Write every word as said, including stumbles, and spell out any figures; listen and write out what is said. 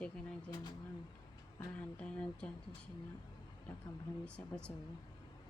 เจกนังเจนัง อาหันตานันจาติชินะ รักขังพันธมิสัพพโส